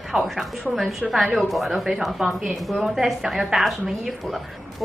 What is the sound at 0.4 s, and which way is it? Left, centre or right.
A woman's voice, centre.